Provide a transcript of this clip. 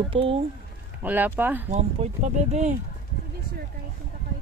Po. Wala pa. 1 point pa, bebe. Sige sir, kahit punta kayo.